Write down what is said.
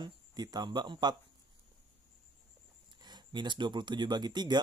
Ditambah 4. Minus 27 bagi 3,